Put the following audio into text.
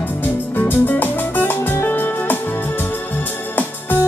(no speech)